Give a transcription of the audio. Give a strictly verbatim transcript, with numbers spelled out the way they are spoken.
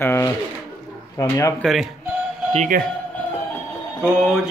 कामयाब करें, ठीक है। तो।